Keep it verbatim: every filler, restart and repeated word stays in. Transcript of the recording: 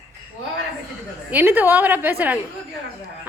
ஓவரா பேசிட்டு இருக்காத. என்னது ஓவராக பேசுகிறாங்க? தூக்கி.